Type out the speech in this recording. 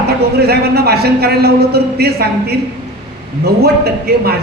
आता डोंगरे साहेबांना भाषण करायला लावलं तर ते सांगतील 90% माझ्या.